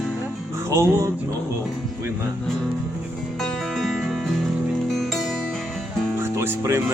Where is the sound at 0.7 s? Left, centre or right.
Right.